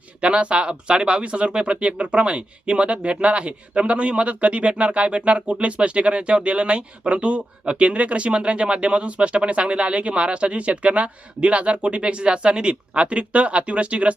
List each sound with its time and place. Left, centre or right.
0.2 s speech: right